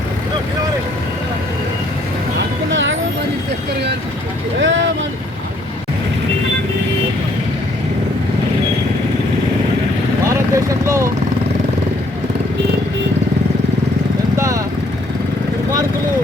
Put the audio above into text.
భారతదేశంలో ఎంత దుర్మార్గులు.